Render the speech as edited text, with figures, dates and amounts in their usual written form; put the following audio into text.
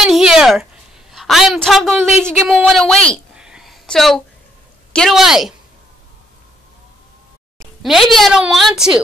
In here? I am talking with LazyGamer 108. So, get away. Maybe I don't want to.